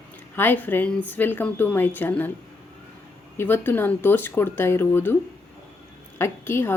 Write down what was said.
Hi friends, welcome to my channel. ಇವತ್ತು ನಾನು ತೋರಿಸ್ಕೊಡ್ತಾ ಇರುವುದು ಅಕ್ಕಿ.